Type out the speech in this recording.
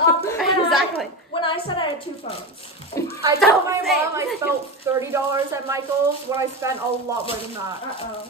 Exactly. When I said I had two phones. I told my mom I spent $30 at Michael's when I spent a lot more than that. Uh-oh.